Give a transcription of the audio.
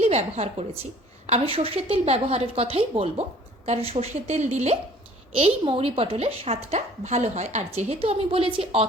ব্যবহার করেছি। আমি সর্ষের তেল ব্যবহারের কথাই বলবো, কারণ সর্ষের তেল দিলে এই মৌরি পটলের স্বাদটা ভালো হয়। আর যেহেতু আমি বলেছি